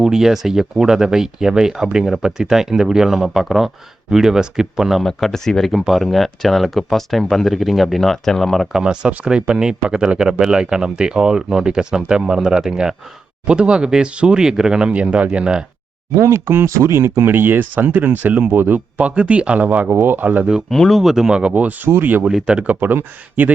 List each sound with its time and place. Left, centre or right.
0.0 s speech: centre
5.0 s speech: centre
8.7 s speech: centre
16.1 s speech: right
19.9 s speech: right
20.1 s speech: right
20.7 s speech: centre
21.0 s speech: centre
21.4 s speech: right
22.4 s speech: right
22.7 s speech: right